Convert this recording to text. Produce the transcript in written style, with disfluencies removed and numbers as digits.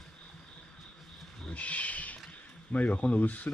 よし。まあ、要はこのうっすら。